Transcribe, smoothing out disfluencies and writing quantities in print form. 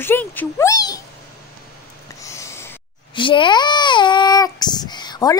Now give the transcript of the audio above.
Gente, ui! Gex! Olha.